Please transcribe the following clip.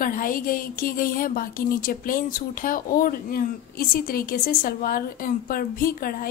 कढ़ाई की गई है, बाकी नीचे प्लेन सूट है और इसी तरीके से सलवार पर भी कढ़ाई।